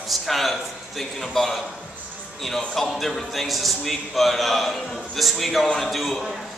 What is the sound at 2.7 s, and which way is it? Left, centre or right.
A man's voice, centre.